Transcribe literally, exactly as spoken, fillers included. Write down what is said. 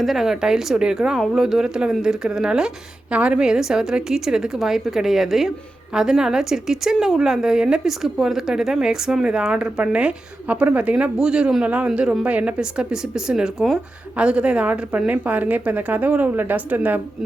வந்து நாங்கள் டைல்ஸ் ஒட்டி இருக்கிறோம். அவ்வளோ தூரத்தில் வந்து இருக்கிறதுனால யாருமே எதுவும் செவத்தில் கீச்சுறதுக்கு வாய்ப்பு கிடையாது. அதனால சரி கிச்சனில் உள்ள அந்த எண்ணெய் பிசுக்கு போகிறதுக்காண்டி தான் மேக்ஸிமம் இதை ஆர்டர் பண்ணேன். அப்புறம் பார்த்திங்கன்னா பூஜை ரூம்லலாம் வந்து ரொம்ப எண்ணெய் பிசுக்காக பிசு பிசுன்னு இருக்கும். அதுக்கு தான் இதை ஆர்டர் பண்ணேன். பாருங்கள், இப்போ இந்த கதவுல உள்ள டஸ்ட் அந்த.